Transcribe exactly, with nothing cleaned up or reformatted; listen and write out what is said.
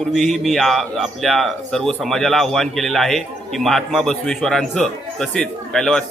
पूर्वीही मी या आपल्या सर्व समाजाला आव्हान केलेलं आहे की महात्मा बसवेश्वरांचं तसेच कैलास.